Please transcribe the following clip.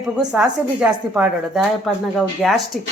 ಸಾಸಿವೆ ಜಾಸ್ತಿ ಪಾಡೋಡು, ದಾಯ ಪನ್ನಗ ಅವು ಗ್ಯಾಸ್ಟ್ರಿಕ್.